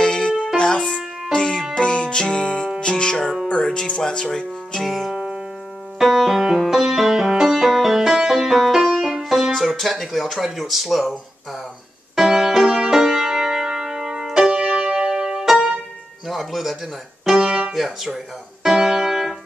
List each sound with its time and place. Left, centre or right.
0.0 s music: centre
4.0 s speech: centre
4.7 s speech: centre
5.1 s music: centre
5.9 s music: centre
9.6 s speech: centre
12.2 s music: centre
16.3 s speech: centre
17.2 s music: centre